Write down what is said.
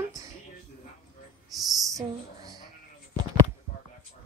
So.